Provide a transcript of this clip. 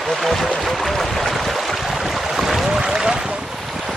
โกโปร